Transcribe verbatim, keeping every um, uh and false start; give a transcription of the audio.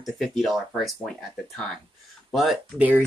The fifty dollar price point at the time. But there's